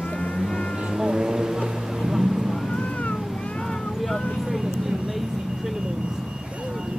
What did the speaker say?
We are portrayed as being lazy criminals. And